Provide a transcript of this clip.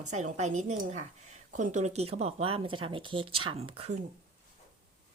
ใส่ลงไปนิดนึงค่ะ คนตุรกีเขาบอกว่ามันจะทำให้เค้กฉ่ำขึ้น